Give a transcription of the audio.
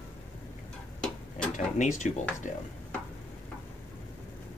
And tighten these two bolts down.